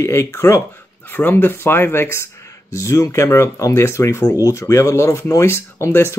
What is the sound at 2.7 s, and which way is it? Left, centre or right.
Speech, left.